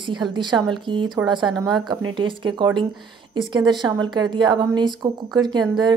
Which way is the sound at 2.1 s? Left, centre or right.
Centre.